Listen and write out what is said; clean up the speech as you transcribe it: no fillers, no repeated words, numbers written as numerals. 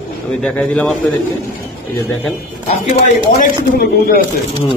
আমি দেখাই দিলাম আপনাদেরকে, এই যে দেখেন। আজকে ভাই অনেক সুন্দর সুন্দর কবুতর আছে।